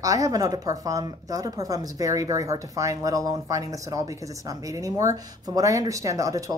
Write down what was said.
I have an eau de parfum. The eau de parfum is very, very hard to find, let alone finding this at all because it's not made anymore. From what I understand, the eau de